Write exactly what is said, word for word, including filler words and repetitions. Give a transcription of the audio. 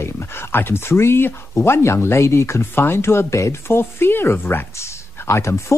Item three, one young lady confined to her bed for fear of rats. Item four.